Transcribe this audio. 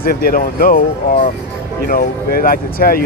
If they don't know, or, you know, they like to tell you.